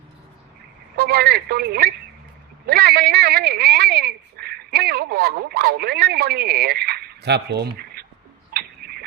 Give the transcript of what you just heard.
เพราะว่าเลขตัวนี้มัน เวลามันมา มันหลุบออกหลุบเข้า มันบ่นิ่งไง ครับผม